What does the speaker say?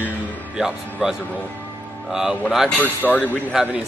The ops supervisor role. When I first started, we didn't have any.